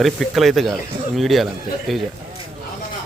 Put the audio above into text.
మరి పిక్కలు అయితే కాదు, మీడియాలు అంతే. తేజ.